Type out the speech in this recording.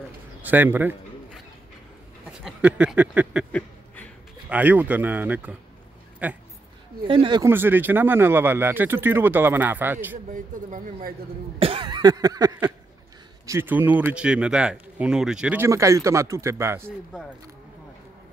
Sempre? Aiutano, ecco. E come si dice, una mano lava l'altra, e tutti i due ti lavano la faccia. Io sempre aiutato, ma a me mi ha aiutato lui. Ci tu non riceve, dai, un riceve. Diciamo che aiutiamo a tutti e basta. Sì, basta.